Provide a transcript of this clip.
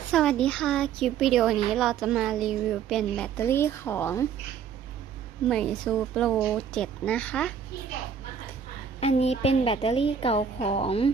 สวัสดีค่ะ คลิปวิดีโอนี้เราจะมารีวิวเปลี่ยนแบตเตอรี่ของ Meizu Pro 7 นะคะ อันนี้เป็นแบตเตอรี่เก่าของ